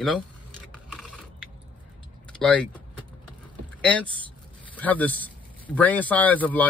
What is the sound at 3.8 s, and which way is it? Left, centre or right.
A man's voice, centre.